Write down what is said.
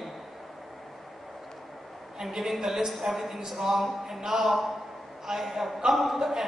And giving the list, everything is wrong, and now I have come to the end.